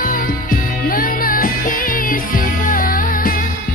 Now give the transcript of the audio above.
Memaki.